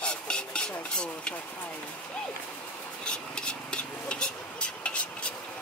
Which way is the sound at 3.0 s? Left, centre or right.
Centre.